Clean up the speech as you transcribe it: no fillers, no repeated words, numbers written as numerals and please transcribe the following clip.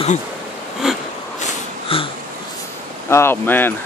Oh man.